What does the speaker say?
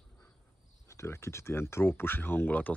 Tényleg kicsit ilyen trópusi hangulatot.